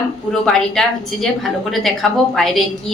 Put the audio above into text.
পুরো বাড়িটা হচ্ছে যে ভালো করে দেখাবো, বাইরে কি।